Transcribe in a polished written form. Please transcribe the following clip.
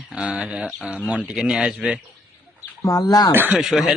মন্টিকে নিয়ে আসবে। মারলাম। সোহেল।